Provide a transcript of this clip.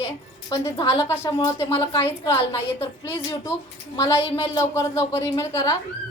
पण ते झालं कशामुळं ते मला काहीच कळालं नाही आहे. तर प्लीज यूट्यूब, मला ईमेल लवकरात लवकर ईमेल करा.